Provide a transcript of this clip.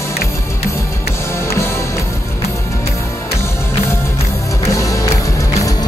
(no speech)